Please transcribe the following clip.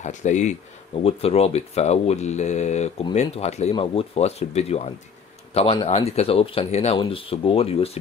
هتلاقيه موجود في الرابط في أول comment، وهتلاقيه موجود في وصف الفيديو عندي. طبعا عندي كذا option هنا، Windows to Go، USB.